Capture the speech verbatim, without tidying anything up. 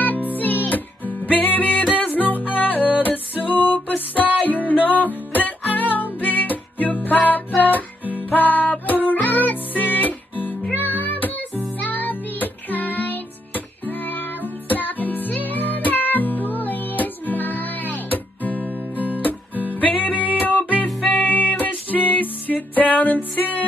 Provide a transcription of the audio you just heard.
Baby, there's no other superstar. You know that I'll be your papa, paparazzi. Promise I'll be kind, but I won't stop until that boy is mine. Baby, you'll be famous, chase you down until.